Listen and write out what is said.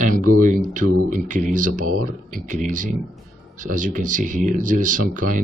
I'm going to increase the power, increasing. So as you can see here, there is some kind.